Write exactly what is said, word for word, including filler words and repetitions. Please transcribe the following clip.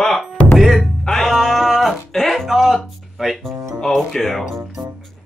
で、はい。えあはい。あ、オッケーだよ。